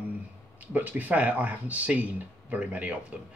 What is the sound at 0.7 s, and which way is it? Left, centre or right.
Speech, right.